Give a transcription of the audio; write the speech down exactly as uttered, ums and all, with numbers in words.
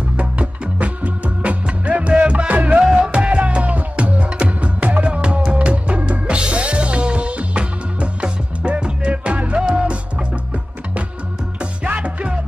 Them never love at all, at all, at all. Them never love. Got to.